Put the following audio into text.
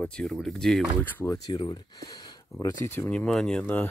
Эксплуатировали, где его эксплуатировали. Обратите внимание на